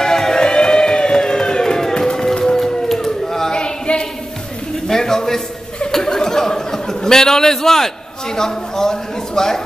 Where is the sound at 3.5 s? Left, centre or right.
Left.